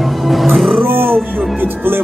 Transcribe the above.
Кров'ю підпливає.